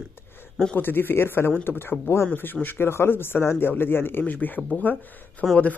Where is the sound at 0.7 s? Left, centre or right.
Left.